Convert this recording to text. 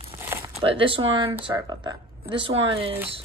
But this one, sorry about that. This one is